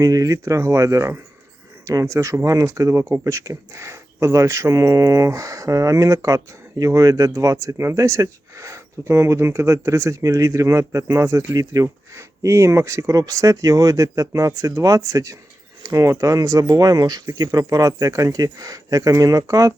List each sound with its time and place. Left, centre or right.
0.0 s speech: right